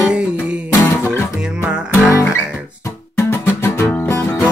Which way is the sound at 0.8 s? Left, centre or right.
Left.